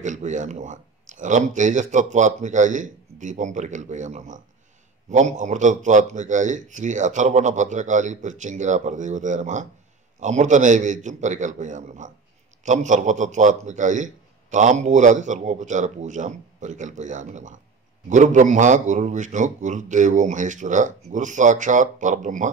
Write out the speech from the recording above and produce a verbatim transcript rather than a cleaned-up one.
పరికల్పయామి నమః. రం తేజస్తత్వాత్మికాయి దీపం పరికల్పయామి నమః. వం అమృతతత్వాత్మికాయి శ్రీ అథర్వణ భద్రకాళీ ప్రత్యంగిరా పరదేవతాయ నమః. అమృత నైవేద్యం పరికల్పయామి నమః. తం సర్వతత్వాత్మికాయి తాంబూలాది సర్వోపచార పూజాం పరికల్పయామి నమః. గురు బ్రహ్మ గురుర్విష్ణు గురుర్దేవో మహేశ్వర గురు సాక్షాత్ పరబ్రహ్మ.